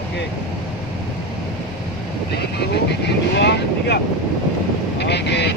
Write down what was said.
Oke. 1, 2, 3. Oke.